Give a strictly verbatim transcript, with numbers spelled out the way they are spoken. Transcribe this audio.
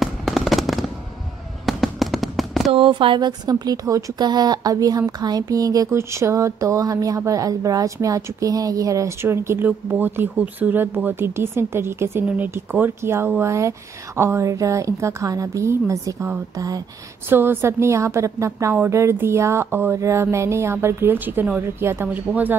तो fireworks complete हो चुका है, अभी हम खाएं पिएंगे कुछ। तो हम यहाँ पर अलबराज में आ चुके हैं। ये है रेस्टोरेंट की लुक, बहुत ही खूबसूरत, बहुत ही डिसेंट तरीके से इन्होंने डेकोर किया हुआ है और इनका खाना भी मज़े का होता है। सो, सब ने यहाँ पर अपना अपना ऑर्डर दिया और मैंने यहाँ पर grill chicken order किया था, मुझे बहुत ज़्यादा।